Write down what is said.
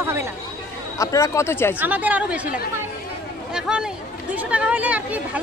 হবে না। আপনারা কত চাইছেন? আমাদের আরো বেশি লাগবে। এখন 200 টাকা হলে আর কি ভালো।